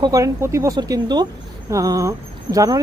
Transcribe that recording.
করেন প্রতি বছর কিন্তু জানুয়ারি।